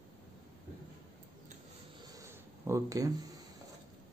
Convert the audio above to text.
Okay.